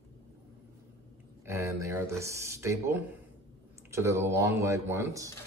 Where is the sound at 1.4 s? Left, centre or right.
Centre.